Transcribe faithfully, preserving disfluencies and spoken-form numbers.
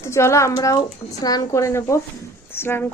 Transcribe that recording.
তো চলো আমরাও স্নান করে নেব। স্নান।